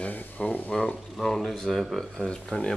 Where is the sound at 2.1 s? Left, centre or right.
Centre.